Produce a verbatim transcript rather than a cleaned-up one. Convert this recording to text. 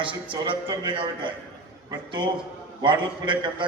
चौऱ्याहत्तर मेगावॅट आहे, पण तो वाढवून पुढे करणार.